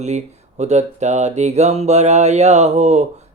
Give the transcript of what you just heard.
हो दत्ता दिगंबराया हो.